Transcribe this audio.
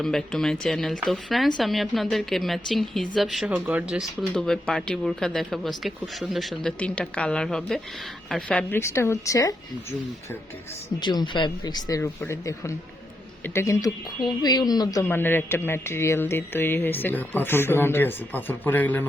Back to my channel. তো friends, আমি আপনাদেরকে ম্যাচিং হিজাব সহ গর্জিয়াস ফুল দুবাই পার্টি বোরখা দেখাবো আজকে। খুব সুন্দর সুন্দর তিনটা কালার হবে। আর ফ্যাব্রিক্সটা হচ্ছে zoom fabrics. Zoom ফ্যাব্রিক্সের উপরে দেখুন, এটা কিন্তু খুবই উন্নত মানের একটা ম্যাটেরিয়াল দিয়ে তৈরি হয়েছে। খুব পাথর গ্যারান্টি আছে, পাথর পরে গেলে।